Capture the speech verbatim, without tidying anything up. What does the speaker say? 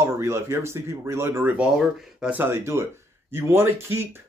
Reload. If you ever see people reloading a revolver, that's how they do it. You want to keep